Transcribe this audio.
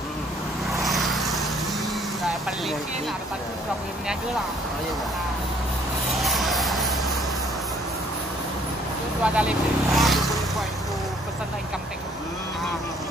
Sudah dapat lesen, lepas tu sudah boleh berniaga lah. Oh, ya ke? Tu ada lesen semua, dia boleh buat itu personal income tax.